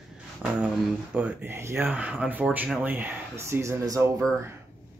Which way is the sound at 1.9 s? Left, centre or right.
Right.